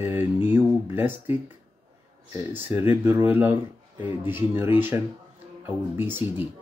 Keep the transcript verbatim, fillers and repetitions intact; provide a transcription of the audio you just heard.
Neoplastic cerebellar degeneration أو ال P C D.